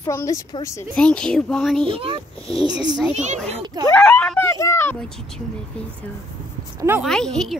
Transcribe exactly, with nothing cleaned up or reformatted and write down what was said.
From this person. Thank you, Bonnie. He's a psychopath. Put her arm back out! Why'd you chew my face off? No, I hit your.